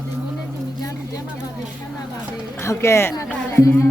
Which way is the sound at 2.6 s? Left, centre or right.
Left.